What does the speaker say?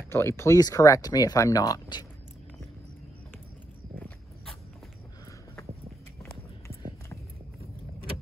Please correct me if I'm not.